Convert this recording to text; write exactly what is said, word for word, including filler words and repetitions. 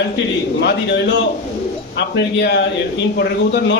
Teddy মাদি রইলো আপনার গিয়া ইম্পোর্টের কবুতর।